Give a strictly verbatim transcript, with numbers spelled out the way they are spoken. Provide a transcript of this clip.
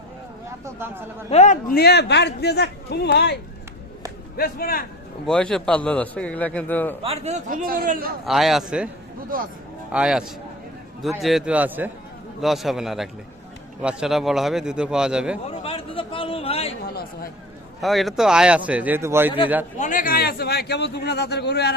এত দাম চালে পারে। এ, নিয়ে বাড়ি নিয়ে যা থুমু ভাই, বেশ পড়া। বয়সে পাতলা দর্শক, এগুলা কিন্তু বাড়িতে তো থুমু গরু। আয় আছে, আয় আছে, দুধ যেহেতু আছে লস হবে না রাখলে, বাচ্চাটা বড় হবে, দুধও পাওয়া যাবে। গরু বাড়িতে তো পালু ভাই। ভালো আছে ভাই। হ্যাঁ, এটা তো আয় আছে যেহেতু বয়স দুই দাঁত। অনেক আয় আছে ভাই, কেমন দুগুনা দাঁতের গরু আর।